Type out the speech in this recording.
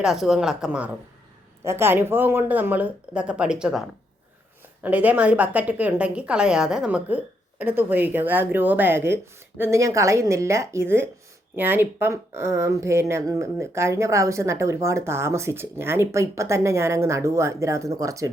അസുഖങ്ങളൊക്കെ മാറും. ഇതൊക്കെ അനുഭവം കൊണ്ട് നമ്മൾ ഇതൊക്കെ പഠിച്ചതാണ്. അതുകൊണ്ട് ഇതേമാതിരി ബക്കറ്റൊക്കെ ഉണ്ടെങ്കിൽ കളയാതെ നമുക്ക് എടുത്ത് ഉപയോഗിക്കാം. ആ ഗ്രോ ബാഗ് ഇതൊന്നും ഞാൻ കളയുന്നില്ല. ഇത് ഞാനിപ്പം പിന്നെ കഴിഞ്ഞ പ്രാവശ്യം നട്ട ഒരുപാട് താമസിച്ച് ഞാനിപ്പം തന്നെ ഞാനങ്ങ് നടുക ഇതിനകത്തുനിന്ന് കുറച്ച്.